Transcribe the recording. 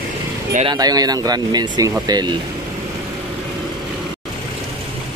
Dahil tayo ngayon ng Grand Mensing Hotel.